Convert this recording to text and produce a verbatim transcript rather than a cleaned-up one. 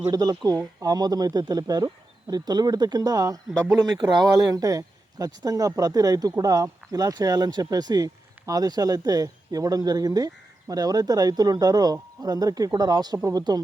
విడుదలకు ఆమోదం అయితే తెలిపారు. మరి తొలి విడత కింద డబ్బులు మీకు రావాలి అంటే ఖచ్చితంగా ప్రతి రైతు కూడా ఇలా చేయాలని చెప్పేసి ఆదేశాలు అయితే ఇవ్వడం జరిగింది. మరి ఎవరైతే రైతులు ఉంటారో వారందరికీ కూడా రాష్ట్ర ప్రభుత్వం.